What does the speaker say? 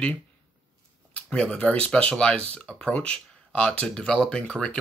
We have a very specialized approach to developing curriculum.